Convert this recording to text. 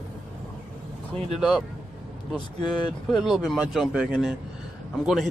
Cleaned it up. Looks good. Put a little bit of my junk back in there. I'm going to hit